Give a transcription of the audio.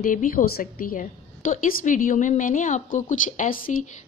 भी हो सकती है। तो इस वीडियो में मैंने आपको कुछ ऐसी